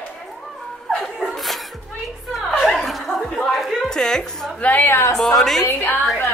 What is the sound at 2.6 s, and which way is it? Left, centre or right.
Chuckle, centre.